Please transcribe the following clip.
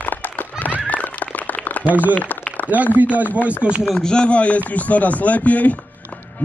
Także jak widać, wojsko się rozgrzewa, jest już coraz lepiej.